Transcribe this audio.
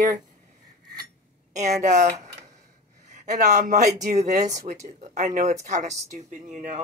And I might do this, which is, I know it's kind of stupid, you know.